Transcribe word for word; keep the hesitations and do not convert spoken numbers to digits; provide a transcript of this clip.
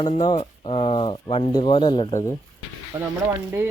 കാണുന്ന ആ, വണ്ടി പോലെ അല്ല കേട്ടോ ഇത്. അപ്പോൾ നമ്മുടെ വണ്ടി.